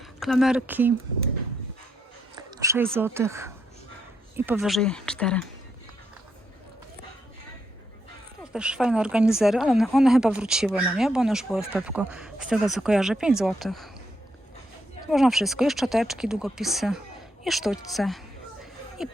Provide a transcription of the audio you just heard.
Klamerki 6 zł i powyżej 4. To też fajne organizery, ale one chyba wróciły, no nie? Bo one już były w Pepco, z tego co kojarzę, 5 zł. Można wszystko, i szczoteczki, długopisy, i sztućce. I